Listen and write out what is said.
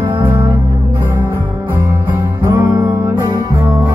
Solito.